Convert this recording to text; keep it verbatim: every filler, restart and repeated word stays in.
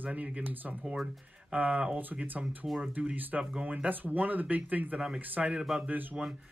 I need to get in some Horde. Uh, also get some Tour of Duty stuff going. That's one of the big things that I'm excited about this one.